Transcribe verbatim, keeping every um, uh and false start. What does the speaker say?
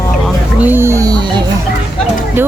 นี่ ดู